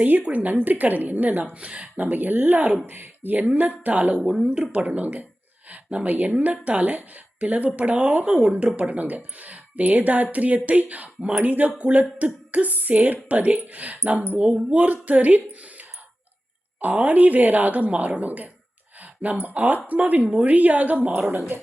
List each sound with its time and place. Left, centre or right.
0.0 s speech: right
1.5 s speech: right
21.3 s speech: right